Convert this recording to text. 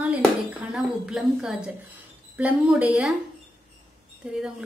என்னுடைய கனவு ப்ளம் காஜல். ப்ளம்முடைய தெரியுதா உங்களுக்கு?